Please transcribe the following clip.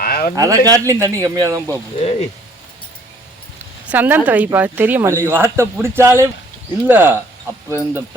அதை காட்டிலையும் தண்ணி கம்மியாக தான் பார்ப்போம். ஏய். சந்தானத்தை வைப்பா, தெரிய மாட்டேங்குது. வாத்தை பிடிச்சாலே இல்ல. அப்ப இந்த.